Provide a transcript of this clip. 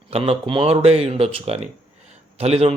కన్న కుమారుడే ఉండొచ్చు, కానీ తల్లిదండ్రులు.